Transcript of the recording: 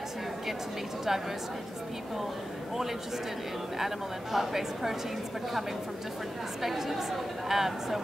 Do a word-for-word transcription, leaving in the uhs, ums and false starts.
To get to meet a diverse group of people, all interested in animal and plant-based proteins, but coming from different perspectives. Um, so.